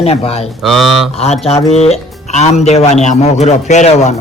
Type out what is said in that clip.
ને ભાઈ, હા. આ ચાવી આમ દેવાની, આ મોઘરો ફેરવવાનો.